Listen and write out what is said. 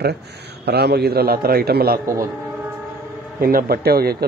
ಆರಾಮಾಗಿ ಇದ್ರಲ್ಲಿ ಆ ಥರ ಐಟಮೆಲ್ಲ ಹಾಕ್ಕೋಬೋದು. ಇನ್ನು ಬಟ್ಟೆ ಒಗೆಯೋಕ್ಕೆ.